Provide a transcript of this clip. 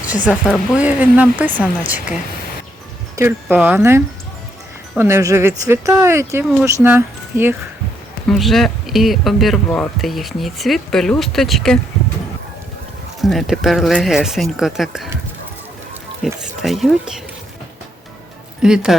Чи зафарбує він нам писаночки? Тюльпани. Вони вже відцвітають, і можна їх вже і обірвати. Їхній цвіт, пелюсточки. Вони тепер легесенько так відстають. Вітаю.